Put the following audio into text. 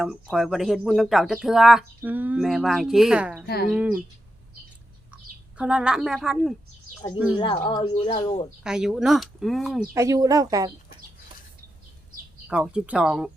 ข่อยบ่ได้เฮ็ดบุญนำเจ้าจักเทื่อ แม่ว่าจั่งซี้ ค่ะ ค่ะ เท่านั้นละแม่พันธุ์ อายุเราเอาอายุเราโลด อายุเนาะ อายุเราก็ 92